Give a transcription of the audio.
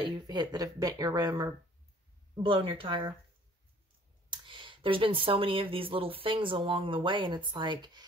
You've hit that have bent your rim or blown your tire. There's been so many of these little things along the way, and it's like,